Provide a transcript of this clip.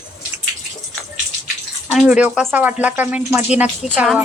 आणि व्हिडिओ कसा वाटला कमेंटमध्ये नक्की कळवा.